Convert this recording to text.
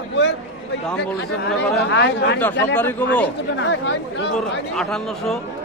দাম বলেছে মনে করেন উপরটা সরকারি কবো উপর 5800।